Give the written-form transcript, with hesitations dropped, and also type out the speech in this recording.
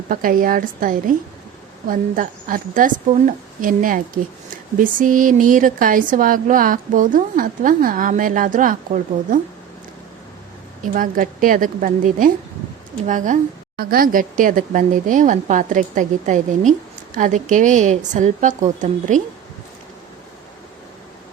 ಸ್ವಲ್ಪ ಕೈ ಆಡಿಸ್ತಾ ಇರಿ. ಒಂದು ಅರ್ಧ ಸ್ಪೂನ್ ಎಣ್ಣೆ ಹಾಕಿ. ಬಿಸಿ ನೀರು ಕಾಯಿಸುವಾಗಲೂ ಹಾಕ್ಬೋದು ಅಥವಾ ಆಮೇಲಾದರೂ ಹಾಕ್ಕೊಳ್ಬೋದು. ಇವಾಗ ಗಟ್ಟಿ ಅದಕ್ಕೆ ಬಂದಿದೆ. ಇವಾಗ ಗಟ್ಟಿ ಅದಕ್ಕೆ ಬಂದಿದೆ. ಒಂದು ಪಾತ್ರೆಗೆ ತೆಗಿತಾ ಇದ್ದೀನಿ. ಅದಕ್ಕೆ ಸ್ವಲ್ಪ ಕೊತ್ತಂಬರಿ.